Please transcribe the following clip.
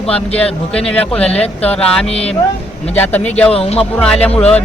म्हणजे भुकेने व्याकुळ झाले. तर आम्ही म्हणजे आता मी उमापूरून आल्यामुळं.